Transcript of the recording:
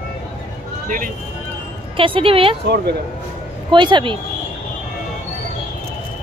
कैसे दी भैया? 100 रुपये का। कोई सा भी।